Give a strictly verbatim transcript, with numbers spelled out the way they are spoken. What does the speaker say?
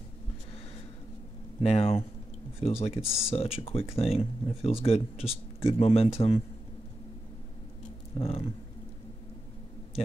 Now, it feels like it's such a quick thing. It feels good, just good momentum. Um, yeah.